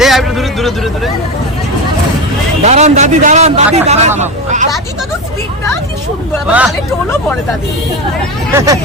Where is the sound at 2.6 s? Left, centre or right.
Right.